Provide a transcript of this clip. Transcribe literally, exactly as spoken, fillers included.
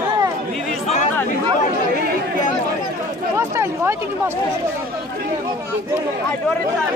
Basta, vai tem que.